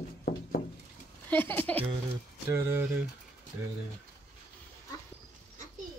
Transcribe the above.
Do, do, do, do, do, do.